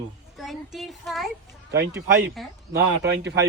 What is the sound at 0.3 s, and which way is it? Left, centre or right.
Speech, centre.